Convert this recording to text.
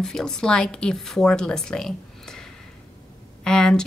Feels like effortlessly. And